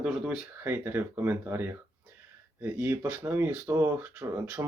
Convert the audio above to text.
Дождусь хейтерів в коментарях. І почнемо з того, що чому.